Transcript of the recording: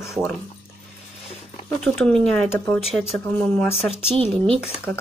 Форм. Ну, тут у меня это получается, по-моему, ассорти или микс, как